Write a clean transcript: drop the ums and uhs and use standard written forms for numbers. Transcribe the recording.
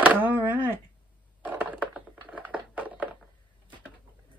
All right.